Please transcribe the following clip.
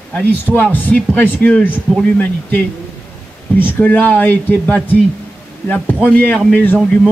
À l'histoire si précieuse pour l'humanité, puisque là a été bâtie la première maison du monde.